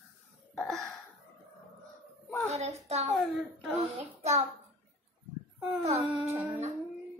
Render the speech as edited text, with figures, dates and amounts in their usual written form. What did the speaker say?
Stop. Stop. Stop.